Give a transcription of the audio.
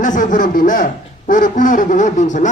என்ன செய்ய போறோம் அப்படின்னா, ஒரு குழு இருக்குது அப்படின்னு சொன்னா.